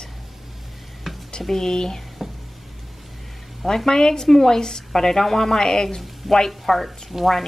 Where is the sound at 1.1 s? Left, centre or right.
Centre.